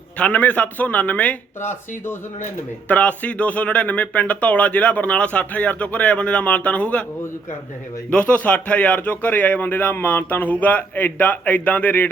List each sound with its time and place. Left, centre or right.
0.2 s speech: left
2.9 s speech: centre
8.1 s speech: centre